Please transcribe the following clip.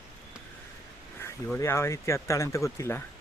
ಇವಳು ಯಾವ ರೀತಿ ಹತ್ತಾಳೆ ಅಂತ ಗೊತ್ತಿಲ್ಲ.